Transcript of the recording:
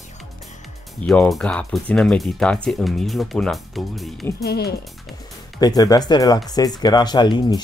Yoga, puțină meditație în mijlocul naturii. Păi trebuia să te relaxezi, că era așa liniște.